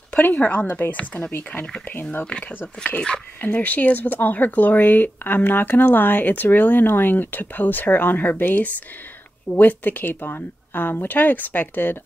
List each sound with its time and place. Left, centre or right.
0.2 s speech: left
0.9 s speech: left
3.3 s speech: left